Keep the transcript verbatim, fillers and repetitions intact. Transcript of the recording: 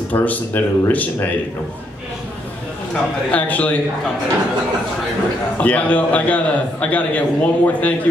The person that originated them. Actually, Yeah. Hondo, I gotta, I gotta get one more thank you.